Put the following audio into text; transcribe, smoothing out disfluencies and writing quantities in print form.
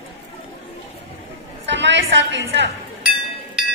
समय सकिन्छ।